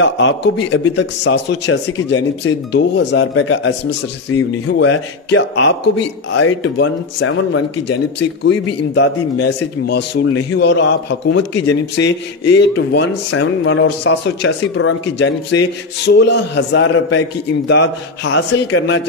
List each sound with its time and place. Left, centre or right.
0.0 s speech: left
4.7 s a man's voice: left
8.5 s speech: left